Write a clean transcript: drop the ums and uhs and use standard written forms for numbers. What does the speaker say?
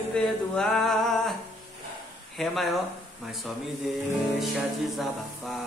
Perdoar. Ré maior, mas só me deixa desabafar.